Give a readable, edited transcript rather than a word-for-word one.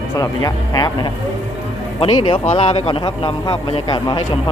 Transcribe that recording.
สำหรับระยะ half นะฮะ วันนี้เดี๋ยวขอลาไปก่อนนะครับนำภาพบรรยากาศมาให้ชมเท่า